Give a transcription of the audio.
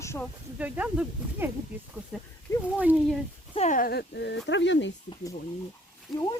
Що, дійдемо до є гібіскуси, півонії, це трав'янисті півонії. І ось.